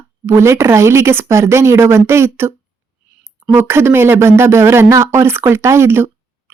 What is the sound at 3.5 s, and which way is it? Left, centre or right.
Speech, right.